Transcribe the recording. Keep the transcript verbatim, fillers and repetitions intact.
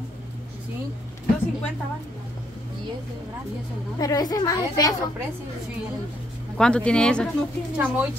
Sí. dos cincuenta va. Y ese grande. Y ese grande. Pero ese es más espeso. Precio. Sí. ¿Cuánto tiene eso? Chamoy.